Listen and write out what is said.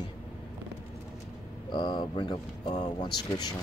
Bring up one scripture.